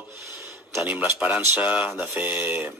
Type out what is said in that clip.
Tenim l'esperança de fer.